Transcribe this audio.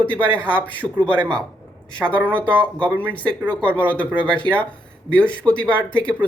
বৃহস্পতিবারে হাফ, শুক্রবারে মাপ। সাধারণত গভর্নমেন্ট সেক্টরে কর্মরত প্রবাসীরা বৃহস্পতিবার থেকে।